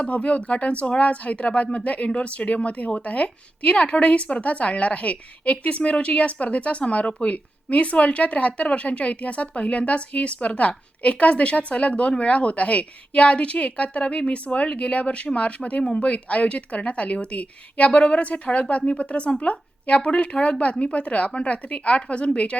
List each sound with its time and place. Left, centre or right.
0.0 s speech: left